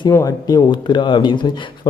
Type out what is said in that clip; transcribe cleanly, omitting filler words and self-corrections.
அட்டியை ஒத்துரா அப்படின்னு சொல்லி.